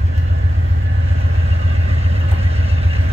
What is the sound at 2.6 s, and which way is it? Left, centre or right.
Vehicle, right.